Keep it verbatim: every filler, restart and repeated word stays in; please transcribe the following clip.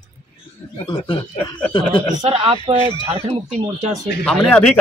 Sir, आप झारखंड मुक्ति मोर्चा से हमने अभी।